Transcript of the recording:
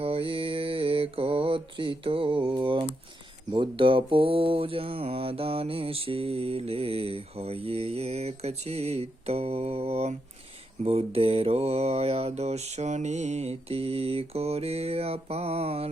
হয়ে একত্রিত। বুদ্ধ পূজা দানে শীলে হয়ে এক চিত্ত। বুদ্ধের আদর্শ নীতি করে।